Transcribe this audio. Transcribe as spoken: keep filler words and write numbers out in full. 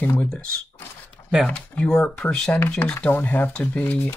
With this. Now, your percentages don't have to be